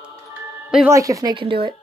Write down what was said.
Leave a like if Nate can do it.